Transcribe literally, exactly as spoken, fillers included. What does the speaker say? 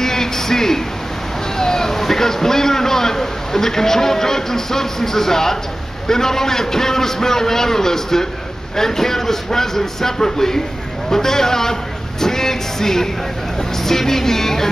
T H C. Because believe it or not, in the Controlled Drugs and Substances Act, they not only have cannabis marijuana listed and cannabis resin separately, but they have T H C, C B D, and